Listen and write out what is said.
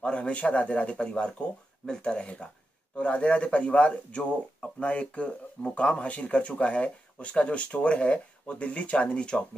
और हमेशा राधे राधे परिवार को मिलता रहेगा। तो राधे राधे परिवार जो अपना एक मुकाम हासिल कर चुका है, उसका जो स्टोर है वो दिल्ली चांदनी चौक में।